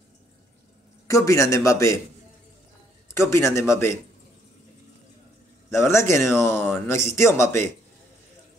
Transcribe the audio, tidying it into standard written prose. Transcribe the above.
¿Qué opinan de Mbappé? ¿Qué opinan de Mbappé? La verdad que no existió Mbappé.